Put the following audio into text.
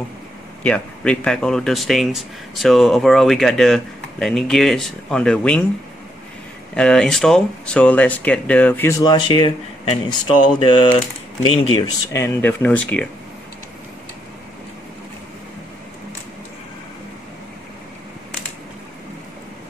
Yeah, repack all of those things. So overall we got the landing gears on the wing installed. So let's get the fuselage here and install the main gears and the nose gear.